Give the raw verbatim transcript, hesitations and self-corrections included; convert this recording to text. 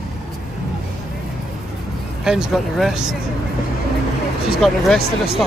Pen's got the rest. She's got the rest of the stuff.